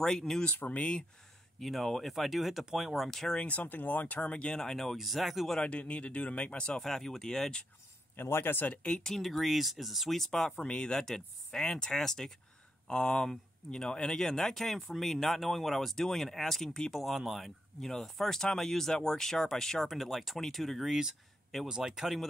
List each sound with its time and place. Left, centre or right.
0.0 s speech: centre
0.6 s speech: left
1.6 s speech: centre
3.3 s speech: left; by 5.6 s centre
5.6 s speech: left
6.8 s speech: centre
8.2 s speech: left
8.8 s speech: centre
9.1 s speech: centre
10.6 s speech: centre
17.0 s speech: centre